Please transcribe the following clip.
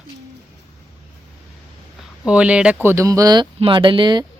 ഓലയുടെ കൊതുമ്പ്, മടല്.